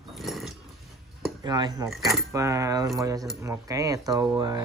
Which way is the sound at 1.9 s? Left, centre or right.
Centre.